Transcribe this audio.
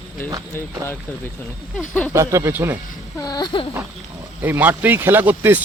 এই পার্কটার পেছনে। পার্কটার পেছনে এই মাঠটাই খেলা করতে।